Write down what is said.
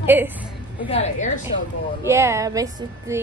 We got an air show going on. Yeah, basically.